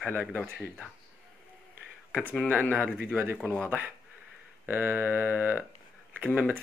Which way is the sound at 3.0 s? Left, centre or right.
Right.